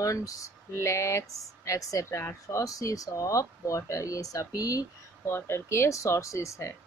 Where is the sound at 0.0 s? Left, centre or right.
Left.